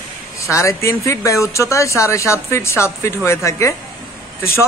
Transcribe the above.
3.5 feet by উচ্চতায় 7.5 fit 7 fit হয়ে থাকে। তো সব।